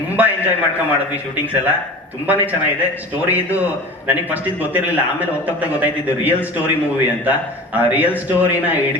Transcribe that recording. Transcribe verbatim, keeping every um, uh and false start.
ತುಂಬಾ ಎಂಜಾಯ್ ಮಾಡ್ಕೊಂಡ್ ಮಾಡಿದ್ವಿ ಶೂಟಿಂಗ್ಸ್ ಎಲ್ಲ. ತುಂಬಾನೇ ಚೆನ್ನಾಗಿದೆ ಸ್ಟೋರಿ. ಇದು ನನಗೆ ಫಸ್ಟ್ ಇದು ಗೊತ್ತಿರಲಿಲ್ಲ, ಆಮೇಲೆ ಹೋಗ್ತಾ ಹೋಗ್ತಾ ಗೊತ್ತಾಯ್ತಿದ್ದು real story movie ಅಂತ. ಆ ರಿಯಲ್ ಸ್ಟೋರಿನ.